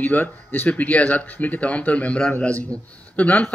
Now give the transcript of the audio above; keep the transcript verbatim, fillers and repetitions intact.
उम्मीदवार जिसमें P T I Azad Kashmir के तमाम तर मेम्बरान राज़ी हों। तो इमरान।